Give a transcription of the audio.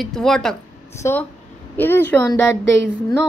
With water. So it is shown that there is no